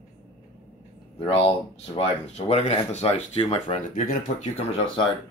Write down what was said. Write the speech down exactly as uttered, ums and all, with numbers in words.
They're all surviving. So what I'm gonna emphasize too, my friends, if you're gonna put cucumbers outside,